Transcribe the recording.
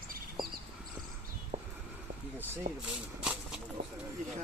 You can see the.